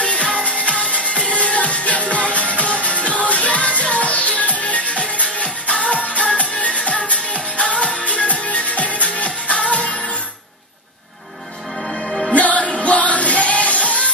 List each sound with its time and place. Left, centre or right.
0.0 s music: left
11.9 s music: centre
12.4 s music: left